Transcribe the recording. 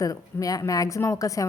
Maximum ఒక 7.